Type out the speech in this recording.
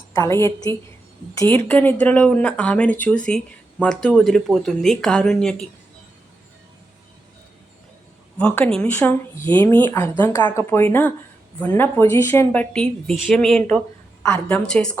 తల ఎత్తి దీర్ఘనిద్రలో ఉన్న ఆమెను చూసి మత్తు వదిలిపోతుంది కారుణ్యకి. ఒక నిమిషం ఏమీ అర్థం కాకపోయినా ఉన్న పొజిషన్ బట్టి విషయం ఏంటో అర్థం చేసుకో.